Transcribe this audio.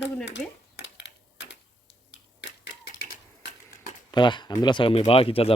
పదా, అందులో సగం మీ బావకి ఇచ్చేద్దాం.